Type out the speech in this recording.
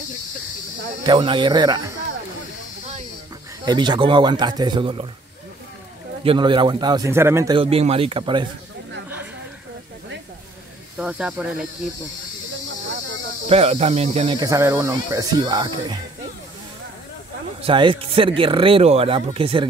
Usted es una guerrera. Bicha, ¿cómo aguantaste ese dolor? Yo no lo hubiera aguantado. Sinceramente, yo bien marica para eso. Todo sea por el equipo. Pero también tiene que saber uno, pues sí va, que... O sea, es ser guerrero, ¿verdad? Porque es ser